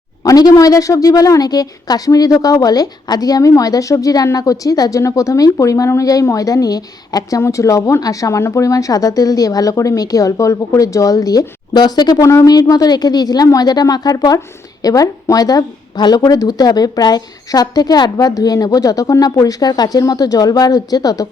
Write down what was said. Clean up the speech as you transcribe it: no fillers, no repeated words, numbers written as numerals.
অনেকে ময়দার সবজি বলে, অনেকে কাশ্মীরি ধোকাও বলে। আজকে আমি ময়দার সবজি রান্না করছি, তার জন্য প্রথমেই পরিমাণ অনুযায়ী ময়দা নিয়ে এক চামচ লবণ আর সামান্য পরিমাণ সাদা তেল দিয়ে ভালো করে মেখে অল্প অল্প করে জল দিয়ে 10 থেকে 15 মিনিট মতো রেখে দিয়েছিলাম। ময়দাটা মাখার পর এবার ময়দা ভালো করে ধুতে হবে, প্রায় 7 থেকে 8 বার ধুয়ে নেব। যতক্ষণ না পরিষ্কার কাচের মতো জল বার হচ্ছে ততক্ষণ।